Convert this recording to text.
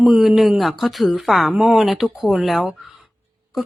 มือหนึ่งอ่ะเขาถือฝาหม้อนะทุกคนแล้ว ก็